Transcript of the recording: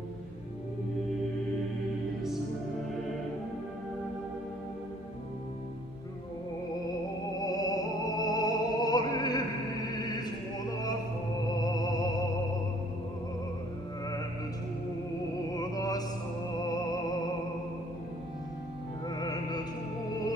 Glory be to the Father, and to the Son, and to